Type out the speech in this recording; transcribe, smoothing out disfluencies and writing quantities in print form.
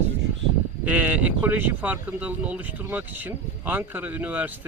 Ekoloji farkındalığını oluşturmak için Ankara Üniversitesi.